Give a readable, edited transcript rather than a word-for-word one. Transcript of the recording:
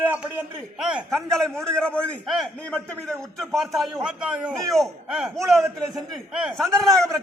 அப்படி என்று கண்களை மூடுகிற பொழுது நீ மட்டும் இதை உற்று பார்த்தாயோ, நீயோ பூலோகத்திலே சென்று சந்திரனாக.